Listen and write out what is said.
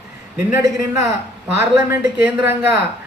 నిన్నటికి నిన్న పార్లమెంట్ కేంద్రంగా